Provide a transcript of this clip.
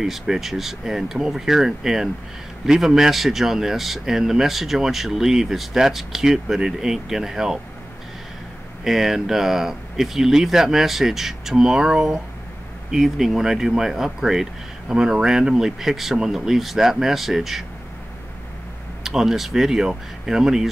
Bitches, and come over here and leave a message on this. And the message I want you to leave is, that's cute, but it ain't gonna help. And if you leave that message tomorrow evening when I do my upgrade, I'm going to randomly pick someone that leaves that message on this video, and I'm going to use